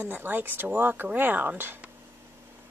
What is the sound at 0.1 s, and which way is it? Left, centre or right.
Speech, right.